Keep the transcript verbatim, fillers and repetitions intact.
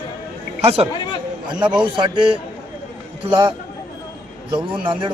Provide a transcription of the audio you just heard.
हा सर. अण्णाभाऊ साठे पुतळा जवळून नांदेड.